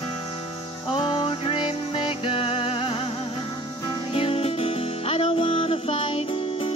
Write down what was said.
Oh, dream maker, you. I don't wanna fight.